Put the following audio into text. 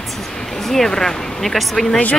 Евро. Мне кажется, вы не найдете.